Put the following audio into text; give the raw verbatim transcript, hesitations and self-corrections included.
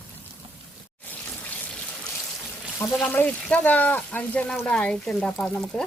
അപ്പോൾ നമ്മൾ ഇട്ടതാ അഞ്ചെണ്ണം ഇവിടെ ആയിട്ടുണ്ട്. അപ്പോൾ അത് നമുക്ക്.